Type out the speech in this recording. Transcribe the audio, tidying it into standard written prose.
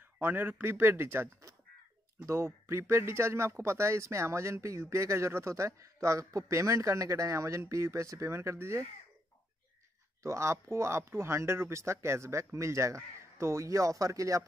On your prepaid recharge. तो prepaid recharge में आपको पता है इसमें अमेजन पे यूपीआई का ज़रूरत होता है, तो आपको पेमेंट करने के टाइम अमेजन पे यूपीआई से पेमेंट कर दीजिए, तो आपको up to 100 rupees तक कैशबैक मिल जाएगा। तो ये ऑफ़र के लिए आप।